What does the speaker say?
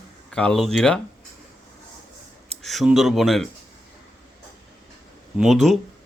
কালো জিরা, সুন্দরবনের মধু।